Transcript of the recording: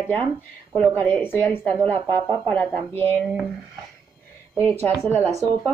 Allá. Colocaré, estoy alistando la papa para también echársela a la sopa.